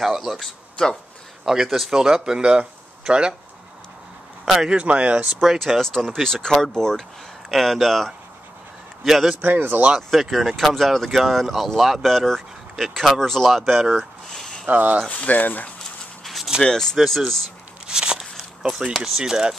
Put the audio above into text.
How it looks. So I'll get this filled up and try it out. Alright, here's my spray test on the piece of cardboard, and yeah, this paint is a lot thicker and it comes out of the gun a lot better. It covers a lot better than this. This is, hopefully you can see that.